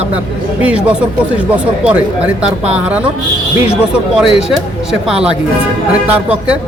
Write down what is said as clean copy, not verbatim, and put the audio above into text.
আপনার 20 বছর 25 বছর পরে, মানে তার পা হারানোর 20 বছর পরে এসে সে পা লাগিয়েছে, মানে তার পক্ষে।